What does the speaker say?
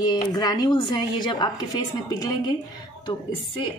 ये ग्रैन्यूल्स हैं, ये जब आपके फेस में पिघलेंगे तो इससे